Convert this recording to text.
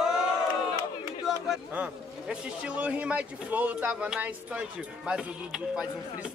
Esse estilo rima de flow tava na estante, mas o Dudu faz um freestyle.